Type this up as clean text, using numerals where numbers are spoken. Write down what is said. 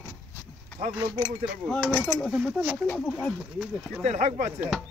تحضنوا البوب وتلعبوا. هاي طلعوا ثم طلع فوق الحبة. كي تلحق بعد.